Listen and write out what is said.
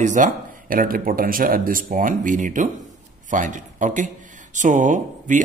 Is the electric potential at this point? We need to find it. Okay, so we